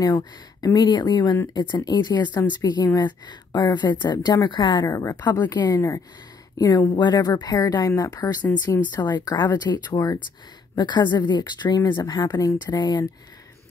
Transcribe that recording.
Know immediately when it's an atheist I'm speaking with, or if it's a Democrat or a Republican, or, you know, whatever paradigm that person seems to like gravitate towards because of the extremism happening today. And